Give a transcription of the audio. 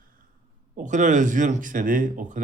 O kadar özlüyorum ki seni, o kadar.